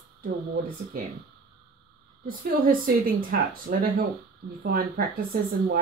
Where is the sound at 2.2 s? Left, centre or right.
Right.